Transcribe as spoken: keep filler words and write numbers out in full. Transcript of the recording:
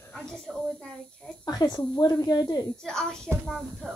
I'm just an ordinary kid. Okay, so what are we gonna do? Just ask your mum to put.